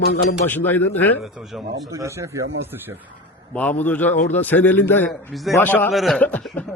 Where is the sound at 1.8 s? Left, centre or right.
Right.